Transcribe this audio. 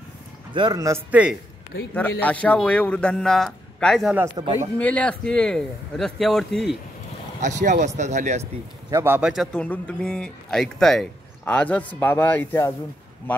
जर नसते तर अशा वयोवृद्धांना काय झालं असतं बाबा? मेले असते रस्त्यावरती, अशी अवस्था झाली असती. ह्या बाबाच्या तोंडून तुम्ही ऐकताय. आजच बाबा इथे अजून.